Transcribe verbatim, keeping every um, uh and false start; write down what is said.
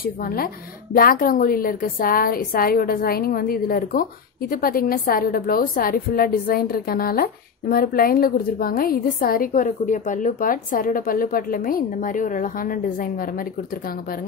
ஷிஃபானில் black ரங்கோலியில் இருக்க sorry சாரியோட signing வந்து இதில் இருக்கும். இது பார்த்தீங்கன்னா சாரியோட ப்ளவுஸ். சாரி ஃபுல்லாக டிசைன் இருக்கனால இந்த மாதிரி பிளைனில் கொடுத்துருப்பாங்க. இது சாரிக்கு வரக்கூடிய பல்லு பார்ட். சாரியோட பல்லு பார்ட்லையுமே இந்த மாதிரி ஒரு அழகான டிசைன் வர மாதிரி கொடுத்துருக்காங்க பாருங்க.